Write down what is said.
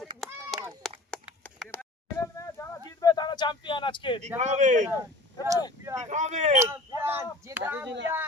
যারা জিতবে তারা চ্যাম্পিয়ন আজকে। কি খাবে? কি খাবে?